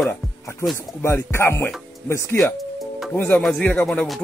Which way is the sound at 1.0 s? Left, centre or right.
Left.